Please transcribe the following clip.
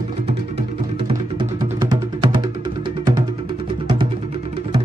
(no speech)